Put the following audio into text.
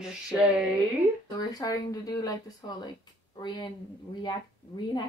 Shay. So we're starting to do like this whole like reenact.